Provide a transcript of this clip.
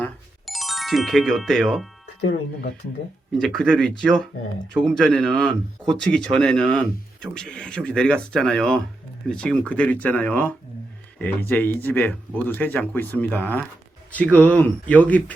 지금 객이 어때요? 그대로 있는 것 같은데. 이제 그대로 있죠? 예. 조금 전에는 고치기 전에는 조금씩 조금씩 내려갔었잖아요. 근데 지금 그대로 있잖아요. 예, 이제 이 집에 모두 새지 않고 있습니다. 지금 여기.